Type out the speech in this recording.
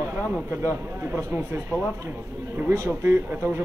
Охрану, когда ты проснулся из палатки, ты вышел, это уже.